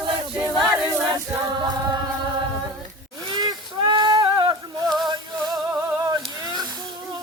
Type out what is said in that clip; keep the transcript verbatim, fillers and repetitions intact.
Чи варила. І хто ж мою гірку?